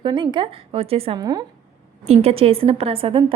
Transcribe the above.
ఇంకా వచ్చేసాము. ఇంకా చేసిన ప్రసాదం.